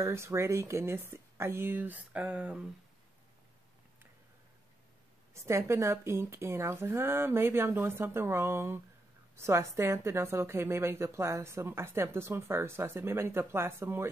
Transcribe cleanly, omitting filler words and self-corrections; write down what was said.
First red ink, and this I used Stampin' Up ink, and I was like, huh, maybe I'm doing something wrong. So I stamped it, and I was like, okay, maybe I need to apply some. I stamped this one first, so I said maybe I need to apply some more.